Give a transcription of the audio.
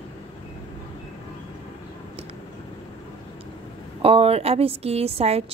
और अब इसकी साइड।